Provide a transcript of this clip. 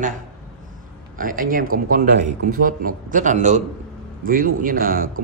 Này. Đấy, anh em có một con đẩy công suất nó rất là lớn, ví dụ như là có.